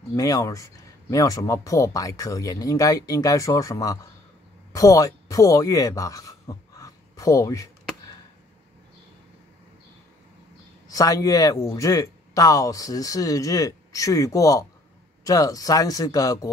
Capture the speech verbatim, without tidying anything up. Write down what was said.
没有没有什么破百可言，应该应该说什么破破月吧，破月。三月五日到十四日去过这三十个国。